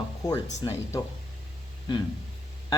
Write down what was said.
Courts na ito.